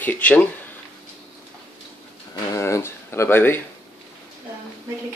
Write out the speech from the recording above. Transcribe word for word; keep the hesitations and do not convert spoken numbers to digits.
Kitchen. And hello, baby. Um, making a